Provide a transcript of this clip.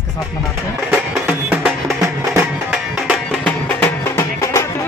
के साथ मनाते हैं।